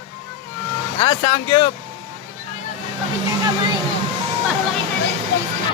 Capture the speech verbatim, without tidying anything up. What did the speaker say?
Ah, Samgyup! Picture kamay. Para makita.